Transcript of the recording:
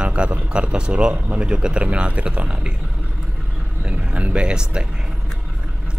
Kartosuro menuju ke Terminal Tirtonadi dengan BST.